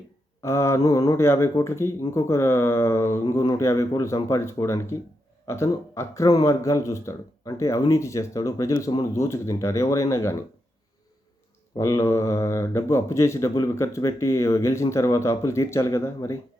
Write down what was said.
ఆ 150 కోట్లకి ఇంకో 150 కోట్లు సంపాదించుకోవడానికి అతను అక్రమ మార్గాలు చూస్తాడు. అంటే అవినీతి చేస్తాడు, ప్రజల సొమ్మును దోచుకు తింటారు ఎవరైనా కానీ. వాళ్ళు డబ్బు అప్పు చేసి డబ్బులు ఖర్చు పెట్టి గెలిచిన తర్వాత అప్పులు తీర్చాలి కదా మరి.